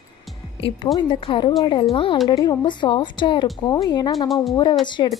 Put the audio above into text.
இப்போது இந்த கருவாடெல்லாம் ஆல்ரெடி ரொம்ப சாஃப்டாக இருக்கும். ஏன்னா நம்ம ஊற வச்சு எடுத்து.